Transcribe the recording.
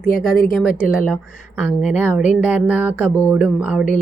വൃത്തിയാക്കാതിരിക്കാൻ പറ്റില്ലല്ലോ. അങ്ങനെ അവിടെ ഉണ്ടായിരുന്ന ആ കബോർഡും അവിടെ.